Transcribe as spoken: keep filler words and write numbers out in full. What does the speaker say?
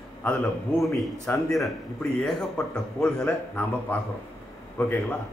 அதில் பூமி, சந்திரன், இப்படி ஏகப்பட்ட கோள்களை நாம் பார்க்குறோம். ஓகேங்களா?